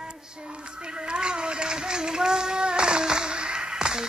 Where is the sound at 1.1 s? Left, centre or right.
Right.